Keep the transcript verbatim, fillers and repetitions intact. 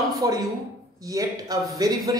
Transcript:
For you yet a very very.